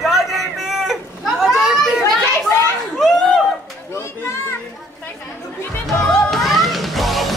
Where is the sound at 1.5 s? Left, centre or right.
Centre.